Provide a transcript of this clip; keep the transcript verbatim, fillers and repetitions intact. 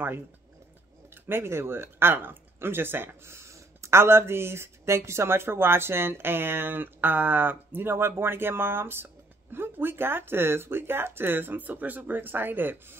Maybe they would. I don't know. I'm just saying. I love these. Thank you so much for watching. And uh, you know what, Born Again Moms? We got this. We got this. I'm super, super excited.